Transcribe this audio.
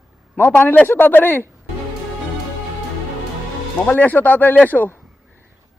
মামা, পানি নিয়ে এসো তাড়াতাড়ি। মামা, নিয়ে এসো, তাড়াতাড়ি নিয়ে এসো।